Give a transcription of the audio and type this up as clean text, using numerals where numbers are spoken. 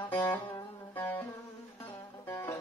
(no speech)